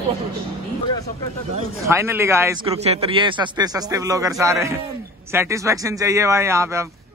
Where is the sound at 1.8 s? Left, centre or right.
Centre.